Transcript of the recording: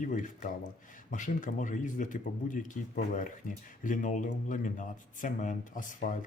І вправо. Машинка може їздити по будь-якій поверхні: лінолеум, ламінат, цемент, асфальт.